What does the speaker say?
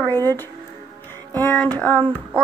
Rated, and